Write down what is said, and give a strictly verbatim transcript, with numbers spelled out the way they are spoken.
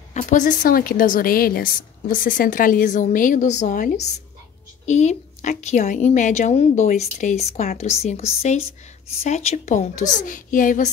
A posição aqui das orelhas, você centraliza o meio dos olhos e aqui, ó, em média, um, dois, três, quatro, cinco, seis, sete pontos. E aí, você